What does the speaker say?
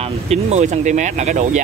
90 cm là cái độ dài.